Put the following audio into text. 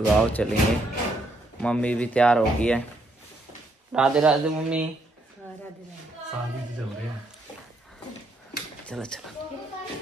गाँव चलेंगे। मम्मी भी तैयार हो गई है। राधे राधे मम्मी। राधे राधे। चल रहे हैं। चलो चलो।